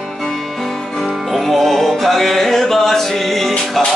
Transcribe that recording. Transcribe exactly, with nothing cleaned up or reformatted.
面影橋。